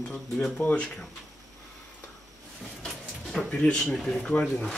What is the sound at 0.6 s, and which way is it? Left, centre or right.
Speech, left.